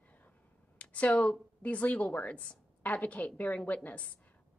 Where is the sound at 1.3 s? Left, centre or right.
Left.